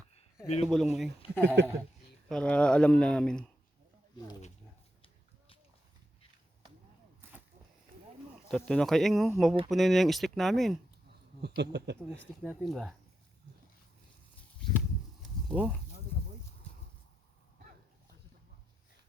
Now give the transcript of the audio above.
Binubulong mo eh. Para alam namin. Tatlo na kay Eng oh. Mapupuno na yung stick namin. Itong stick natin ba? Oh.